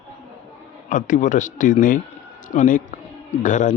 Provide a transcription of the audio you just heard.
अतिवृष्टीने अनेक घरां.